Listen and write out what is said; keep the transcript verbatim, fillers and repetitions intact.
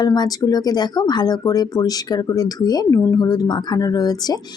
মাছগুলোকে দেখো ভালো করে পরিষ্কার করে ধুয়ে নুন হলুদ মাখানো রয়েছে।